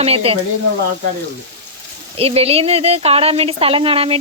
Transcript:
സമയത്ത് വെളിയിൽ നിന്നുള്ള ആൾക്കാരേ ഉള്ളൂ. ഈ വെളിയിൽ നിന്ന് ഇത് കാണാൻ വേണ്ടി, സ്ഥലം കാണാൻ വേണ്ടി.